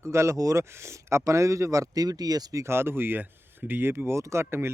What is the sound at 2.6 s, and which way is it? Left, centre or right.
Speech, right.